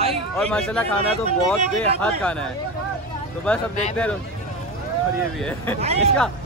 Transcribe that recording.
और माशाल्लाह खाना तो बहुत बेहद खाना है। तो बस अब देखते हैं। और ये भी है इसका।